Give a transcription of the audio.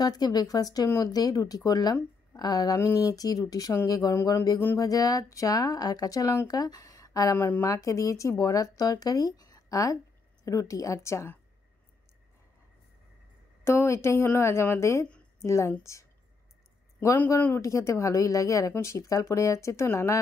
আজকে ব্রেকফাস্টের মধ্যে রুটি করলাম, আর আমি নিয়েছি রুটির সঙ্গে গরম গরম বেগুন ভাজা, চা আর কাঁচা লঙ্কা, আর আমার মাকে দিয়েছি বড়ার তরকারি আর রুটি আর চা। তো এটাই হলো আজ আমাদের লাঞ্চ। গরম গরম রুটি খেতে ভালোই লাগে, আর এখন শীতকাল পড়ে যাচ্ছে তো নানা